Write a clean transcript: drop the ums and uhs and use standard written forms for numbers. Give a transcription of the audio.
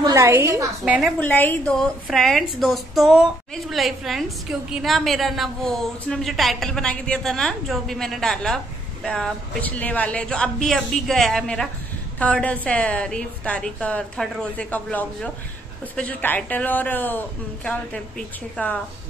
बुलाई, मैंने बुलाई दो फ्रेंड्स, दोस्तों मैं बुलाई फ्रेंड्स, क्योंकि ना मेरा ना वो उसने मुझे टाइटल बना के दिया था ना, जो भी मैंने डाला पिछले वाले, जो अभी अभी गया है मेरा थर्ड से इफ्तारी का थर्ड रोजे का व्लॉग, जो उस पर जो टाइटल और क्या बोलते हैं पीछे का।